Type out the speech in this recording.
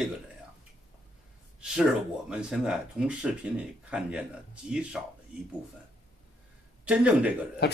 这个人啊，是我们现在从视频里看见的极少的一部分。真正这个人。他。